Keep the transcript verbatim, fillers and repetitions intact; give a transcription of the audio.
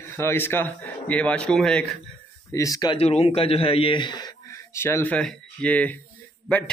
इसका ये वाशरूम है एक, इसका जो रूम का जो है ये शेल्फ़ है, ये बेड।